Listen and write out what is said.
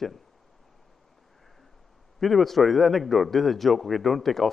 Beautiful story, this is an anecdote, this is a joke, okay, don't take off.